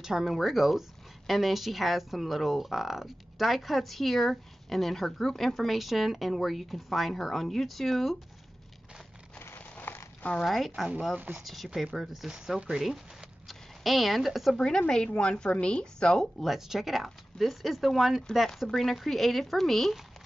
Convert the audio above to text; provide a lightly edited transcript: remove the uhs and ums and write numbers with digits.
Determine where it goes. And then she has some little die cuts here, and then her group information and where you can find her on YouTube. All right, I love this tissue paper. This is so pretty. And Sabrina made one for me, so let's check it out. This is the one that Sabrina created for me.